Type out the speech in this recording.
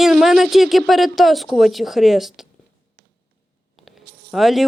В мене тільки перетаскувати хрест. Алі.